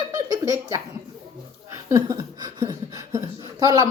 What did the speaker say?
เล็กๆจัง ทร